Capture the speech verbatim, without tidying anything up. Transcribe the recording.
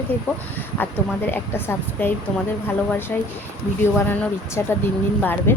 থেকো। আর তোমাদের একটা সাবস্ক্রাইব, তোমাদের ভালোবাসায় ভিডিও বানানোর ইচ্ছাটা দিন দিন বাড়বে।